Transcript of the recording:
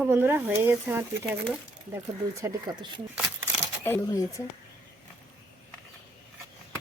বন্ধুরা, হয়ে গেছে আমার পিঠাগুলো। দেখো দুই ছাটি কত সুন্দর হয়েছে।